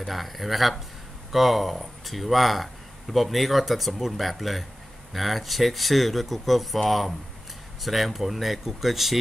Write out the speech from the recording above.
ได้เห็นไหมครับ ก็ถือว่าระบบนี้ก็จะสมบูรณ์แบบเลย นะเช็คชื่อด้วย Google Form แสดงผลใน Google Sheet.